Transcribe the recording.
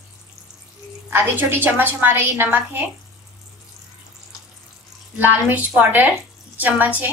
आधी छोटी चम्मच हमारा ये नमक है। लाल मिर्च पाउडर 1 चम्मच है।